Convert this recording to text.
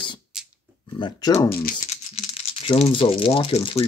Mac Jones. Jones a walk and 3